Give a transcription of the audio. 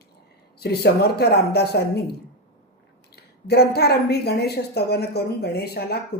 श्री समर्थ रामदासांनी ग्रंथारंभी गणेश स्तवन करून गणेशाला.